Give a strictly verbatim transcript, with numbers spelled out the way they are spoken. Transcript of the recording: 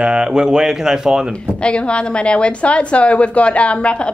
Uh, where, where can they find them? They can find them on our website. So we've got um, wrap up.